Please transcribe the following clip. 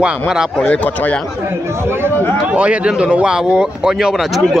A mmadụ apụrụ ịkọchọ ya. Onye dị ndụ n'ụwa awụ onye ọbụla Chukwu.